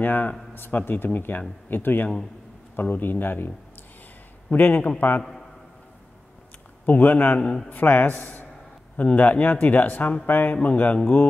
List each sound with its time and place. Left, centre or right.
0.0 s speech: left
6.9 s speech: left
7.3 s a man's voice: centre
8.9 s speech: left